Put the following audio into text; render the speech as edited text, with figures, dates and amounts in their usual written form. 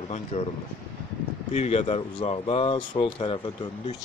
Buradan görünmür. Bir qədər uzaqda sol tərəfə döndükcə.